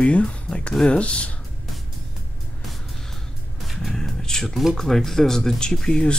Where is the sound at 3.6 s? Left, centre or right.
Centre.